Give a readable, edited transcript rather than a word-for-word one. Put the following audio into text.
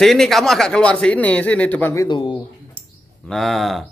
Sini kamu agak keluar sini, sini depan pintu. Nah.